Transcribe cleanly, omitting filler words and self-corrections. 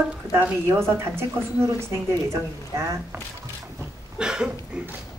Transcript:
그 다음에 이어서 단체컷 순으로 진행될 예정입니다.